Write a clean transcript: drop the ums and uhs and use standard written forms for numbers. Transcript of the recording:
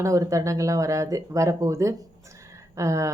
ஒரு தருணங்கள்லாம் வரப்போகுது.